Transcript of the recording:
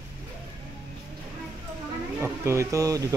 Waktu itu juga.